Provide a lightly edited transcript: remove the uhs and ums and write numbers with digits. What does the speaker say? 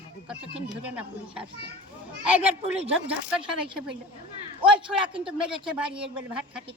কতক্ষণ ধরে না পুলিশ আসছে। এবার পুলিশ ঝপ ঝপ করে সবাই এসে পড়লো। ওই ছোড়া কিন্তু মেরেছে বাড়ি, বলে ভাত খাচ্ছি।